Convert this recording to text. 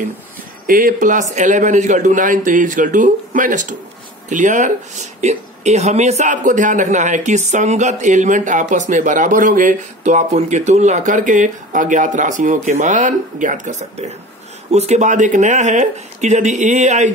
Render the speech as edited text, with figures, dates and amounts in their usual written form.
A plus 11 equal to 9 तो a equal to -2। Clear? ये हमेशा आपको ध्यान रखना है कि संगत एलिमेंट आपस में बराबर होंगे तो आप उनकी तुलना करके अज्ञात राशियों के मान ज्ञात कर सकते हैं। उसके बाद एक नया है कि यदि a I